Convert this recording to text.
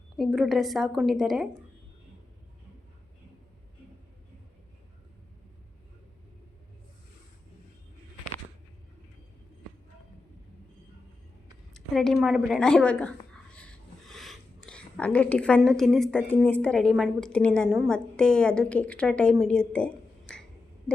ಇಬ್ಬರು dress ಹಾಕ್ಕೊಂಡಿದ್ದಾರೆ. Ready ಮಾಡಿಬಿಡೋಣ ಇವಾಗ. ಹಾಗೆ ಟಿಫನ್ನು ತಿನ್ನಿಸ್ತಾ ತಿನ್ನಿಸ್ತಾ ರೆಡಿ ಮಾಡಿಬಿಡ್ತೀನಿ ನಾನು, ಮತ್ತೆ ಅದಕ್ಕೆ ಎಕ್ಸ್ಟ್ರಾ ಟೈಮ್ ಹಿಡಿಯುತ್ತೆ.